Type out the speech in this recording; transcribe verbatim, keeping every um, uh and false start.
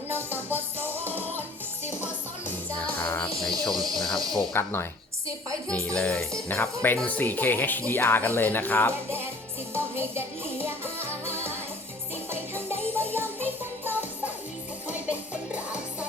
น้องก็บ่สนสิบ่สน นี่นะครับในชมนะครับโฟกัสหน่อย นี่เลยนะครับเป็น สี่ เค HDR กันเลยนะครับ สิบ่ให้แดดเลียอายสิไปทางใดบ่ยอมให้ฝนตกใส่สิคอยเป็นคนรักษา